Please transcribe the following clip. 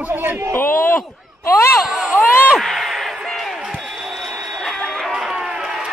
Oh! Oh! Oh!